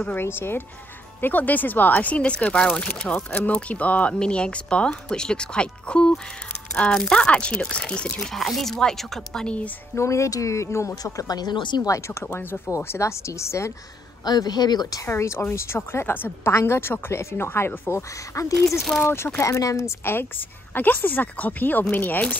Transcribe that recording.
Overrated. They got this as well. I've seen this go viral on TikTok, a Milkybar mini eggs bar, which looks quite cool. That actually looks decent, to be fair. And these white chocolate bunnies. Normally they do normal chocolate bunnies. I've not seen white chocolate ones before, so that's decent. Over here we got Terry's orange chocolate. That's a banger chocolate if you've not had it before. And these as well, chocolate M&M's eggs. I guess this is like a copy of mini eggs.